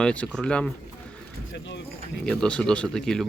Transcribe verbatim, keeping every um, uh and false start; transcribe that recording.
Займаються кролями. Є досить-досить такі.